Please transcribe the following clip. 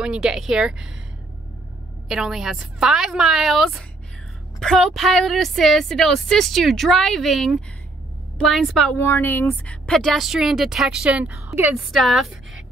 When you get here, it only has 5 miles. ProPilot Assist, it'll assist you driving, blind spot warnings, pedestrian detection, good stuff.